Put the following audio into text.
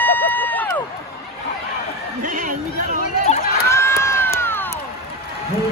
Man, you got all that.